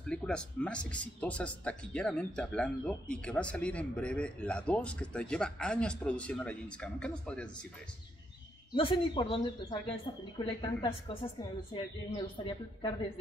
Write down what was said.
Películas más exitosas taquilleramente hablando y que va a salir en breve la 2, que lleva años produciendo la James Cameron. ¿Qué nos podrías decir de eso? No sé ni por dónde empezar con esta película, hay tantas cosas que me gustaría platicar desde